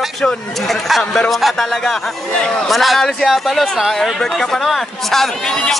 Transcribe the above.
Corruption. Number one ka talaga. Mananalo si Abalos, ha? Herbert ka pa naman. Sabi.